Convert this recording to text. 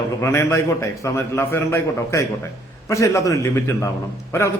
അവർക്ക് പ്രണയം ഉണ്ടായിക്കോട്ടെ, extra marital affair ഉണ്ടായിക്കോട്ടെ, ഒക്കെ ആയിക്കോട്ടെ, പക്ഷെ എല്ലാത്തിനും ലിമിറ്റ് ഉണ്ടാവണം. ഒരാൾക്ക്.